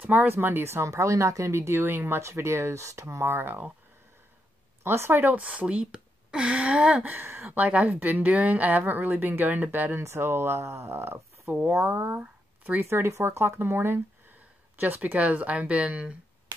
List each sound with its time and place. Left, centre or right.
0.0 s speech: right
0.8 s speech: right
4.8 s speech: right
5.4 s speech: right
7.0 s speech: right
7.5 s a woman's voice: right
10.0 s speech: right
12.2 s a sound: right
12.8 s speech: right
14.3 s speech: right